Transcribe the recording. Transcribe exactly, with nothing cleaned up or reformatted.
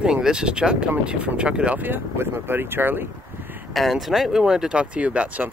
Evening. This is Chuck coming to you from Chuckadelphia with my buddy Charlie. And tonight we wanted to talk to you about something.